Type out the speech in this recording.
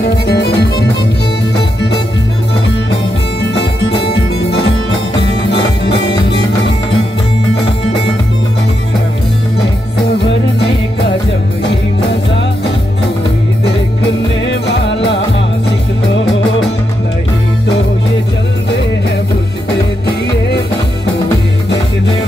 संवरने का जब ही मजा कोई देखने वाला आशिक तो हो, नहीं तो ये जलवे हैं बुझते दिए कोई मिटने।